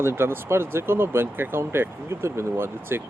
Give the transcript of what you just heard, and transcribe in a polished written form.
Transfer, যে কোনো bank অ্যাকাউন্টে এক ইঙ্গিতের বিনিময়ে চেক।